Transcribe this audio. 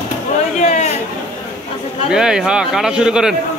এই হ্যাঁ, কাটা শুরু করেন।